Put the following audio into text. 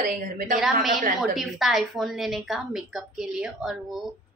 घर में। मेरा मेन मोटिव था आईफोन लेने का मेकअप के लिए और वो।